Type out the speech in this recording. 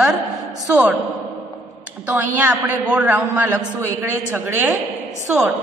16. તો અહીંયા આપણે ગોળ રાઉન્ડમાં લખશું એકડે છગડે 16.